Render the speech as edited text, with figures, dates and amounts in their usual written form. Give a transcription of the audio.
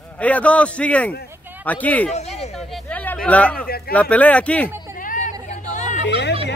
Ellas dos siguen aquí. La pelea aquí.